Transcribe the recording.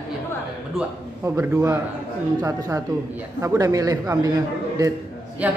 Iya, berdua. Oh, berdua, satu-satu. Iya. Tapi udah milih kambingnya, Det. Ya.